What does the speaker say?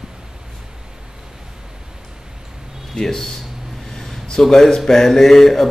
Yes, so guys, पहले अब